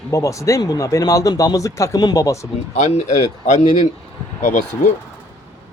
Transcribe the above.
Babası değil mi bunlar? Benim aldığım damızlık takımın babası bu. Anne, evet, annenin babası bu.